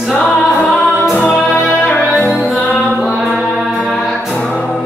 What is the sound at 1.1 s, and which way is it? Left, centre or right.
Music, centre.